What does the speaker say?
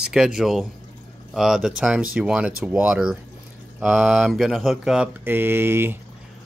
Schedule the times you want it to water. I'm gonna hook up a